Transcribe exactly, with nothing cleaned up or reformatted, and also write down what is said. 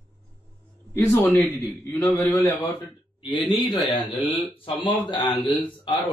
is one eighty degree. You know very well about it. Any triangle, sum of the angles are.